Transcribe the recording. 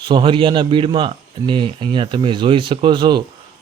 સોહરિયાના બીડમાં. અને અહીંયા તમે જોઈ શકો છો.